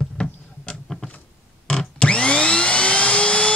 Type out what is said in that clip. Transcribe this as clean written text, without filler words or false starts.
(no speech)